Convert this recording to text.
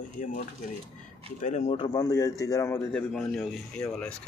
ये मोटर के लिए, ये पहले मोटर बंद हो जाती थी, गर्म होती थी, अभी बंद नहीं होगी। ये वाला इसका।